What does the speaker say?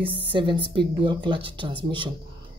7-speed dual clutch transmission.